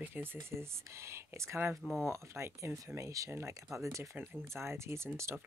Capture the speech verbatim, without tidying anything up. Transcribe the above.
Because this is, it's kind of more of like information like about the different anxieties and stuff.